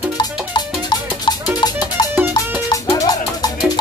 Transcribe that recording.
(no speech)